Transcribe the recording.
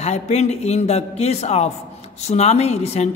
Happened in the case of tsunami recently.